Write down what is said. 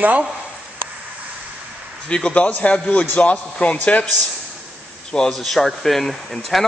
Now, this vehicle does have dual exhaust with chrome tips, as well as a shark fin antenna.